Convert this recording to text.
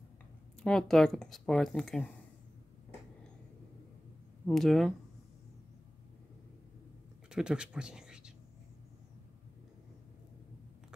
Вот так вот спатенькой. Да. Кто так спатенькой?